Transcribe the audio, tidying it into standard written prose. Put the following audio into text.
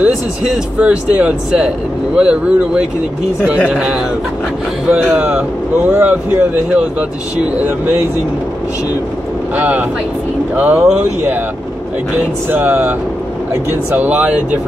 This is his first day on set, and what a rude awakening he's going to have. But we're up here on the hill about to shoot an amazing shoot. Fight scene. Oh yeah, against a lot of different.